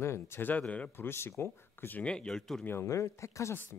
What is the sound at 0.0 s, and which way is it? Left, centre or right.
Speech, left.